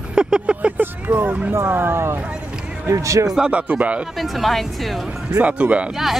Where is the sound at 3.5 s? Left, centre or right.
Right.